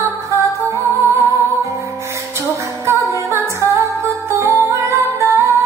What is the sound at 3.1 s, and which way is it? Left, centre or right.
Music, right.